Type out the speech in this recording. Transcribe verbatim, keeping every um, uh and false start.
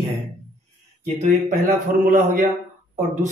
है। ये तो एक पहला फॉर्मूला हो गया। और दूसरा।